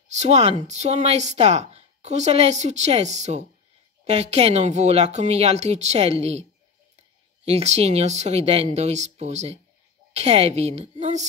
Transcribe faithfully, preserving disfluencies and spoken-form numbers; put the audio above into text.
Swan, Sua Maestà, cosa le è successo? Perché non vola come gli altri uccelli? Il cigno sorridendo rispose: Kevin, non.